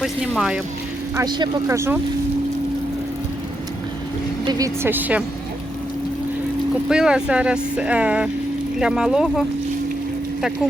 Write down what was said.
Познімаю. А ще покажу. Дивіться ще. Купила зараз для малого таку.